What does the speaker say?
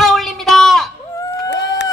올립니다.